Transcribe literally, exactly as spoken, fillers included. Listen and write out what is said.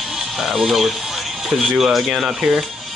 Uh, we'll go with Kazuya again up here.